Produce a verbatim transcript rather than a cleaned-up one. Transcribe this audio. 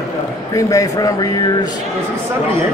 Green Bay for a number of years. Was he seventy-eight?